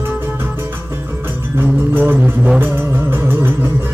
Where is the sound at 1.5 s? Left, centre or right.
Right.